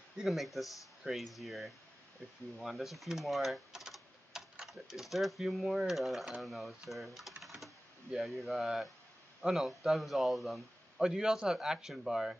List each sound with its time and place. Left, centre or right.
0.2 s a man's voice: centre